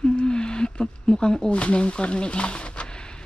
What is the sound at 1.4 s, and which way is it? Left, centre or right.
Speech, left.